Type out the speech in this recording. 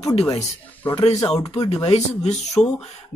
Device. Plotter is output device which show.